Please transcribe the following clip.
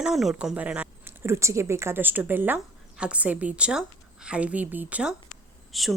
ನಾವು ನೋಡ್ಕೊಂಬರೋಣ. ರುಚಿಗೆ ಬೇಕಾದಷ್ಟು ಬೆಲ್ಲ, ಅಗಸೆ ಬೀಜ, ಹಳವಿ ಬೀಜ, ಶುಂಠಿ.